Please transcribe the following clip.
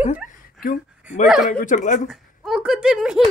क्यों मैं इतना क्यों चल रहा है तू? वो कुछ नहीं।